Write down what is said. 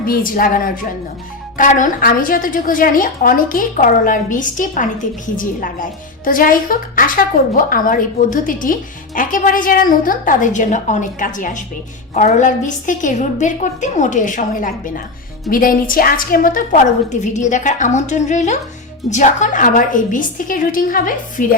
বীজ লাগানোর জন্য, কারণ আমি যতটুকু জানি অনেকেই করলার বীজটি পানিতে ভিজিয়ে লাগায়। তো যাই হোক, আশা করব আমার এই পদ্ধতিটি একেবারে যারা নতুন তাদের জন্য অনেক কাজে আসবে। করলার বীজ থেকে রুট বের করতে মোটেও সময় লাগবে না। বিদায় নিচ্ছি আজকের মতো, পরবর্তী ভিডিও দেখার আমন্ত্রণ রইল। যখন আবার এই বীজ থেকে রুটিং হবে ফিরে।